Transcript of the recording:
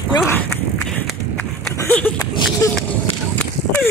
Jo.